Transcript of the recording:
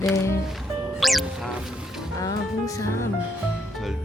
네. 홍삼. 아, 홍삼.